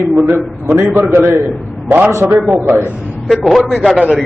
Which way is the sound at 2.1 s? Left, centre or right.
Right.